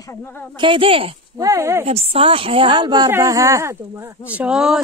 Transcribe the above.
كيضيع بصح يا الباربه. ها شو.